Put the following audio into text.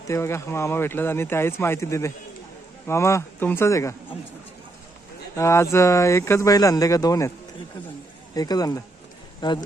ते बघा, मामा भेटलं आणि त्याहीच माहिती दिली. मामा, तुमचंच आहे का? आज एकच बैल आणले का दोन आहेत? एकच आणलं.